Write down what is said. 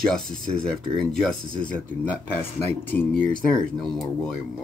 Injustices after injustices after not past 19 years. There is no more William.